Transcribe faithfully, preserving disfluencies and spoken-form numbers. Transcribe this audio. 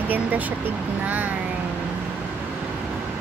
Maganda siya tignan.